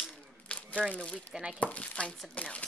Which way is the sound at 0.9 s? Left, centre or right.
Left.